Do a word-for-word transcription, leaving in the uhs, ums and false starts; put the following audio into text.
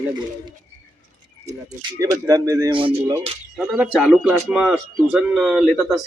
એ બધાને બે મને બોલાવો. દાદા, ચાલુ ક્લાસમાં ટ્યુશન લેતા હતા.